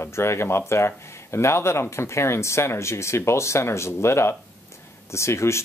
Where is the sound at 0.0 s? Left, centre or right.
Left.